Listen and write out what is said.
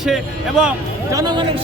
এবং জনগণের।